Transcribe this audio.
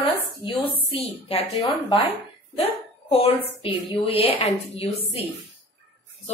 As UC cation by the hole speed UA and UC. So